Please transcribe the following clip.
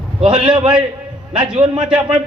અહલ્યાબાઈ ના જીવનમાંથી આપણે.